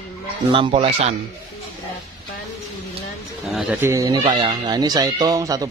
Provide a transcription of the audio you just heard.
6 polesan. Nah, jadi ini Pak ya. Nah, ini saya hitung satu.